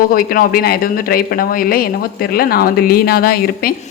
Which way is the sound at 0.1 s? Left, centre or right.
Left.